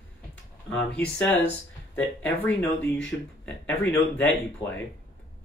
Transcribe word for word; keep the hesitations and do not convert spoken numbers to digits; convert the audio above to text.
Um, he says that every note that you should, every note that you play